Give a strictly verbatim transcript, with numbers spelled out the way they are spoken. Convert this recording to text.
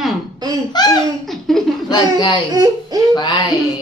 Mm. Mm. That guy is fine.